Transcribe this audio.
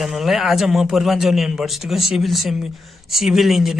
आज म Purvanchal युनिभर्सिटीको civil engineering.